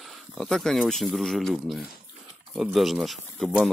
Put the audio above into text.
А так они очень дружелюбные. Вот даже наш кабанок.